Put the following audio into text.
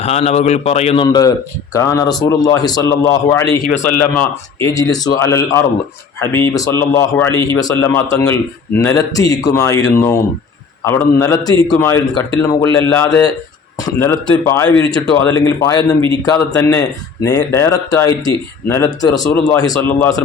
മഹാനവറുകൾ പറയുന്നുണ്ട്, കാന റസൂലുള്ളാഹി സ്വല്ലല്ലാഹു അലൈഹി വസല്ലമ യജ്ലിസു അലൽ അർള്. ഹബീബ് സ്വല്ലല്ലാഹു അലൈഹി വസല്ലമ തങ്ങൾ നിലത്തിരിക്കുമായിരുന്നു. അവിടെ നിലത്തിരിക്കുമായിരുന്നു. കട്ടിലിന് മുകളിലല്ലാതെ നിലത്ത് പായ വിരിച്ചിട്ടോ അതല്ലെങ്കിൽ പായൊന്നും വിരിക്കാതെ തന്നെ ഡയറക്റ്റായിട്ട് നിലത്ത് റസൂലുള്ളാഹി സ്വല്ലല്ലാഹു അലൈഹി വസല്ലം.